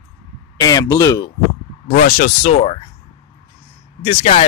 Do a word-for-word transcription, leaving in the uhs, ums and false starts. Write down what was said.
And blue, Brushosaur. This guy